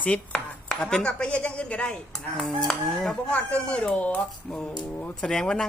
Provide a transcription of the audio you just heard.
50 ถ้าเป็น เฮาก็ไปเฮ็ดอย่างอื่นก็ได้นะ ก็บ่ฮอดเครื่องมือดอก โอ้ แสดงว่านั่ง